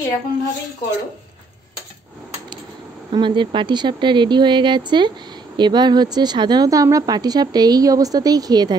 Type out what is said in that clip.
এরকমভাবেই করো। আমাদের পাটিসাপটা রেডি হয়ে গেছে। এবার হচ্ছে সাধারণত আমরা পাটিসাপটা এই অবস্থাতেই খেয়ে থাকি।